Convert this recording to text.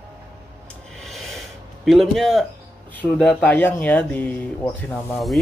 Filmnya sudah tayang ya di World Cinema.